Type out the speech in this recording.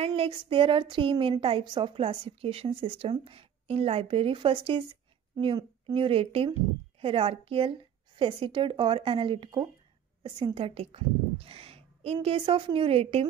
And next, there are three main types of classification system in library. First is narrative, hierarchical, faceted or analytico-synthetic. In case of narrative,